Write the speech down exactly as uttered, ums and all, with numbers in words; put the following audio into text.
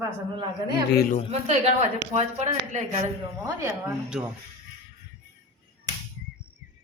પાછળનું લાગે ને. લીલું. મને તો એગાડ વાજે ફોજ પડે ને એટલે એગાડ જ ગમે હો બેહવાનું. જો.